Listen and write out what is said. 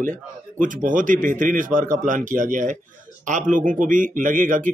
कुछ बहुत ही बेहतरीन इस बार का प्लान किया गया है। आप लोगों को भी लगेगा कि।